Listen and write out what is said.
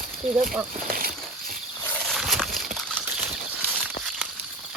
ที่เลิกออก